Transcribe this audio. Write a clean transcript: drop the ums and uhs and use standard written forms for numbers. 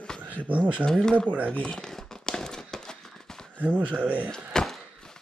Si podemos abrirla por aquí. Vamos a ver.